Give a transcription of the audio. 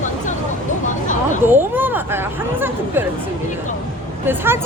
아, 너무 항상 특별했지 우리는. 근데 사진.